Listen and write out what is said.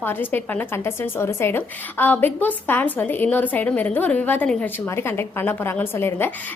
Participate பண்ண contestants ஒரு சைடும், Bigg Boss fans வந்து இன்னொரு சைடும் இருந்து ஒரு விவாத நிகழ்ச்சி மாதிரி கண்டக்ட் பண்ண போறாங்கன்னு சொல்லியிருந்தேன்.